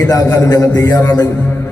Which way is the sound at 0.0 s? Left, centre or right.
Left.